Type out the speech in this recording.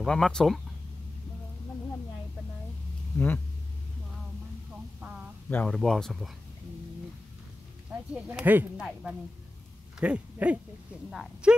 ว่ามักสม มันบ่ทันใหญ่ปานใด บ่เอามันของป่า เอาบ่เอาสมบ่ แล้วเฮ็ดจั่งใด๋ เฮ้ย ขึ้นได้บัดนี้ เฮ้ย เฮ้ย ขึ้นได้